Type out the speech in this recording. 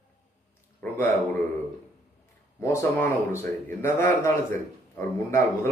ரொம்ப ஒரு மோசமான ஒரு செயல். என்னதான் இருந்தாலும் சரி, அவர் முன்னாள் முதல்.